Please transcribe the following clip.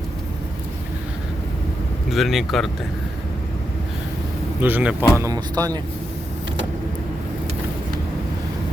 Дверні карти в дуже непоганому стані.